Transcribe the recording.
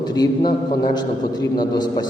Потрібна, конечно потрібна до спасіння.